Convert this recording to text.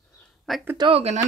Like the dog in